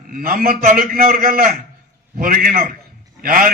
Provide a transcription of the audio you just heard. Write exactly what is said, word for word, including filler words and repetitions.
ನಮ್ಮ ತಾಲೂಕಿನವ್ರಿಗಲ್ಲ, ಹೊರಗಿನವ್ರಿಗೆ ಯಾರು.